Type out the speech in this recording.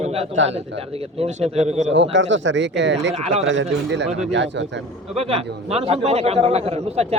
चालेल, चालेल. थोडं सहकार्य करा. हो, करतो सर. एक लेखी पत्र जर देऊन दिलं ना, म्हणजे आश्वासन म्हणजे होऊन जाईल. बघा, माणूस पण पाहिजे काम करायला खरं नुसता.